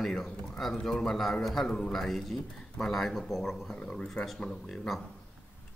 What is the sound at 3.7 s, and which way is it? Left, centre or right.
Speech, centre.